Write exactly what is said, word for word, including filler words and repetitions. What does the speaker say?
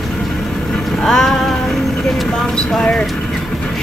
I'm getting bombs fired.